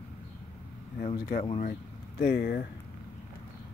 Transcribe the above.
That one's got one right there.